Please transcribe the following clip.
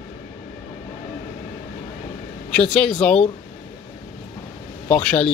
Keçək Zaur Baxşəliyevə.